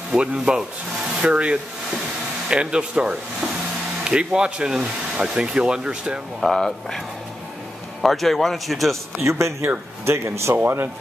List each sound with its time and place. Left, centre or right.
0.2 s speech: right
6.4 s speech: centre
8.0 s speech: centre
9.2 s speech: right
10.6 s speech: right